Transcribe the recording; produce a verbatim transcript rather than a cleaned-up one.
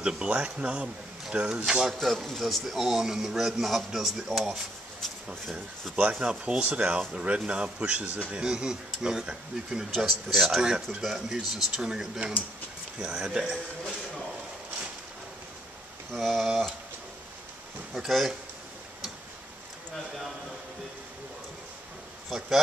The black knob does... Black knob does the on and the red knob does the off. Okay. The black knob pulls it out, the red knob pushes it in. Mm-hmm. Okay. You can adjust the strength Yeah, I have of that, and he's just turning it down. Yeah, I had to... Uh, okay. Like that.